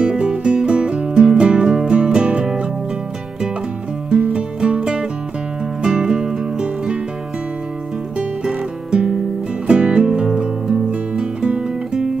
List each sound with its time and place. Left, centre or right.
0.0 s music: right
4.3 s music: right
8.5 s music: right
10.9 s guitar: right